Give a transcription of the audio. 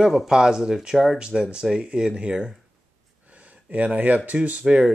Have a positive charge then, say, in here, and I have two spheres.